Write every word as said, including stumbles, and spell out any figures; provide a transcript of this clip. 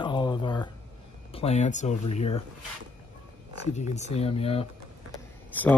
All of our plants over here. See if you can see them, yeah. So.